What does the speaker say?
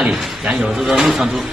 里养有这个木川猪。